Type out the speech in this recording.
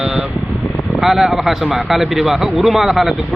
கால அவகாசமாக காலப்பிரிவாக ஒரு மாத காலத்துக்குள்.